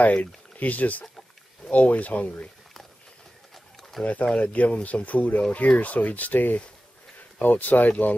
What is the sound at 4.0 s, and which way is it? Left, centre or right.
Speech, left.